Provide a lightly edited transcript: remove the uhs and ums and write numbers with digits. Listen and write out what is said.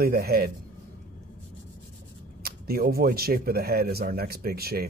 The head. The ovoid shape of the head is our next big shape.